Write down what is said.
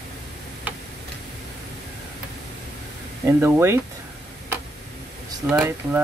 And the weight, slight.